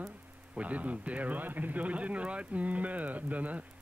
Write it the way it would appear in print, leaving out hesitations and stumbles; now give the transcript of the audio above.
We didn't dare write. We didn't write Madonna.